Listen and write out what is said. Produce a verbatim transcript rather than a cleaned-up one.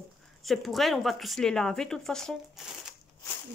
C'est pour elle, on va tous les laver de toute façon.